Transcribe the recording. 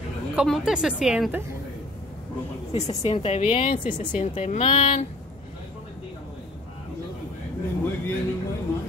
¿Cómo usted se siente? Si se siente bien, si se siente mal. Ni muy bien ni muy mal.